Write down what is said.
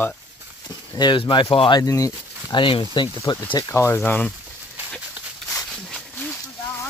It was my fault. I didn't even think to put the tick collars on them. You forgot.